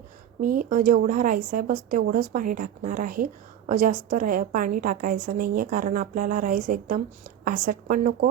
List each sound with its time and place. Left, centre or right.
0.4 s a woman's voice: right